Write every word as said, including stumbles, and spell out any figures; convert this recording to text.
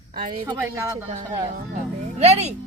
আর এদিকে হচ্ছে গান গাওয়া হবে। রেডি।